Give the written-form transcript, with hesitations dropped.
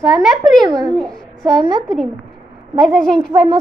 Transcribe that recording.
Só é minha prima. Só é minha prima. Mas a gente vai mostrar.